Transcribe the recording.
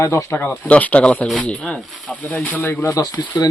10 টাকা। 10টা কালার থাকবে, জি। হ্যাঁ, আপনারা ইনশাল্লাহ এগুলা 10 পিস করে।